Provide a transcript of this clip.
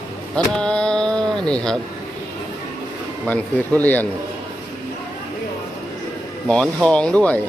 ทาดานี่ครับ มันคือทุเรียน หมอนทองด้วย